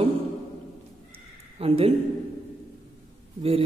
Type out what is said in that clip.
And then variable.